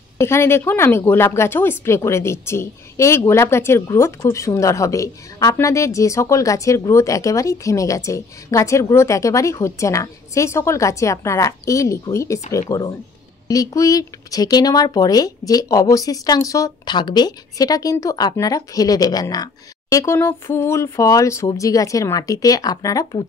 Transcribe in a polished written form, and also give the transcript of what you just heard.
এখানে দেখুন আমি গোলাপ গাছেও স্প্রে করে দিচ্ছি। এই গোলাপ গাছের গ্রোথ খুব সুন্দর হবে। আপনাদের যে সকল গাছের গ্রোথ একেবারেই থেমে গেছে, গাছের গ্রোথ একেবারেই হচ্ছে না, সেই সকল গাছে আপনারা এই লিকুইড স্প্রে করুন। লিকুইড ছেঁকে নেওয়ার পরে যে অবশিষ্টাংশ থাকবে সেটা কিন্তু আপনারা ফেলে দেবেন না। যে কোনো ফুল, ফল, সবজি গাছের মাটিতে আপনারা পুঁতে